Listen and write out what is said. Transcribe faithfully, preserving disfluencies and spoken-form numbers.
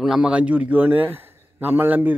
நம்ம கஞ்சி குடிக்கணும், நம்மளை நம்பி.